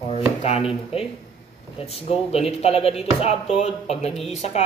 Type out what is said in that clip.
Or yung kanin, okay? Let's go. Ganito talaga dito sa abroad. Pag nag-iisa ka,